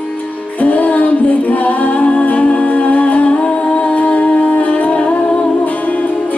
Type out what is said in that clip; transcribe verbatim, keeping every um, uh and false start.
Că am plecat.